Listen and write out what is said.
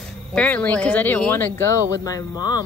Apparently, because I didn't want to go with my mom.